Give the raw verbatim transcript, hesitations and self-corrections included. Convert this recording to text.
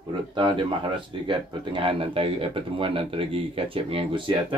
Huruf ta dia makhraj dekat pertengahan antara eh, pertemuan antara gigi kacip dengan gusi atas.